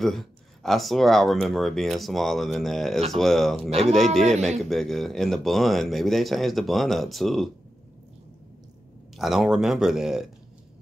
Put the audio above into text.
I swear I remember it being smaller than that as well. Maybe they did make it bigger. In the bun, maybe they changed the bun up too. I don't remember that.